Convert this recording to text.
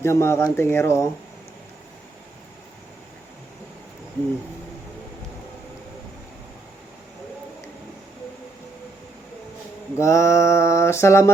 Niya, mga kaantingero, oh. Salamat.